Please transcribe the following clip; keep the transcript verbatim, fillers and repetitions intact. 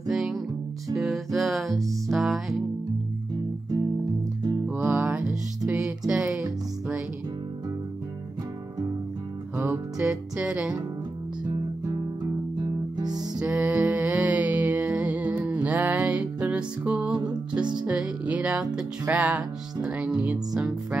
Thing to the side. Washed three days late. Hoped it didn't stay in. I go to school just to eat out the trash. Then I need some fresh.